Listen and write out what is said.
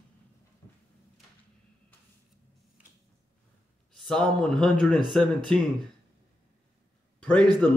Psalm 117. Praise the